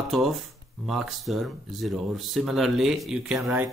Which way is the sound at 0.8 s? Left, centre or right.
Centre.